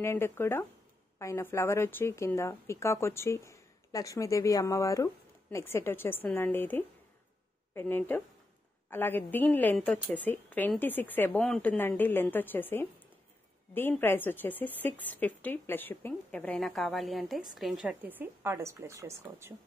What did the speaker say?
Pendant కూడా పైన flower వచ్చి కింద పికాక్ వచ్చి లక్ష్మీదేవి అమ్మవారు నెక్ సెట్ వచ్చేస్తుందండి ఇది పెండెంట్. అలాగే దీని లెంత్ వచ్చేసి 26 అబోవ్ ఉంటుందండి లెంత్ వచ్చేసి. దీని ప్రైస్ వచ్చేసి 650 ప్లస్ షిప్పింగ్. ఎవరైనా కావాలి అంటే స్క్రీన్ షాట్ తీసి ఆర్డర్స్ ప్లేస్ చేసుకోవచ్చు.